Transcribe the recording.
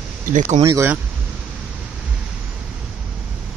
Les comunico ya.